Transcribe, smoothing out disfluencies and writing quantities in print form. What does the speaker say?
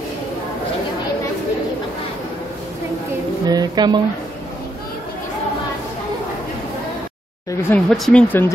네, cảm ơn. 이것은 호치민.